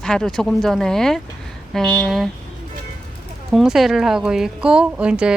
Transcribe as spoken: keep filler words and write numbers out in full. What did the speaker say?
바로 조금 전에 에, 공세를 하고 있고 이제.